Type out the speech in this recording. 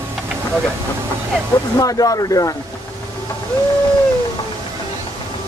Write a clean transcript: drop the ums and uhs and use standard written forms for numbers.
Okay. What is my daughter doing?